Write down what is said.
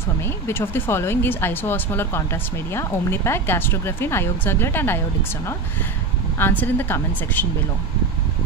For me, which of the following is isoosmolar contrast media? Omnipaque, Gastrografin, ioxaglate and iodixanol. Answer in the comment section below.